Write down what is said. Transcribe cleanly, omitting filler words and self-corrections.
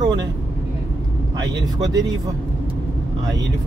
Né? Aí ele ficou à deriva. Aí ele foi.